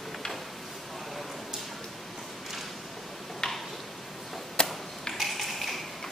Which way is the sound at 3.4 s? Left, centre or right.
Left.